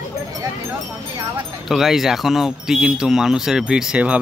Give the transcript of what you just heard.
তো গাইজ এখনও অবধি কিন্তু মানুষের ভিড় সেভাবে।